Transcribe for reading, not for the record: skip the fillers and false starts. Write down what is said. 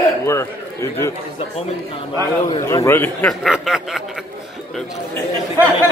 Where? It did. Is the poem on the oil already?